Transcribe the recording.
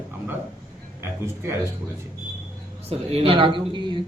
আমরা অ্যাকিউজডকে অ্যারেস্ট করেছি। স্যার, এর আগেও কি?